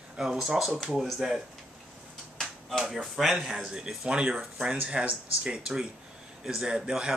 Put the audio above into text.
What's also cool is that if your friend has it, if one of your friends has Skate 3, is that they'll have